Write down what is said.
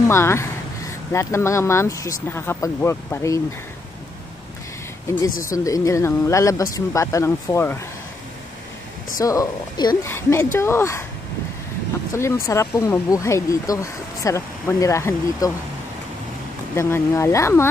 Lahat ng mga momshies nakakapag-work pa rin. Hindi susunduin nila ng lalabas yung bata ng 4. So, yun, medyo actually masarap pong mabuhay dito. Sarap manirahan dito. Dangan nga lamang.